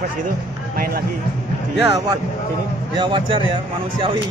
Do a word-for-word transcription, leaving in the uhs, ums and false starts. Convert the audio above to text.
Pas gitu main lagi di Ya, wa- sini. Ya wajar ya, manusiawi.